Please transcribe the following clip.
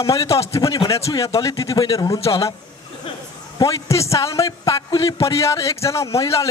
मैले त अस्ति पनि भनेको छु, यहाँ दलित दिदीबहिनीहरू हुनुहुन्छ होला, 35 सालमै पाकुली परिवार एकजना महिलाले।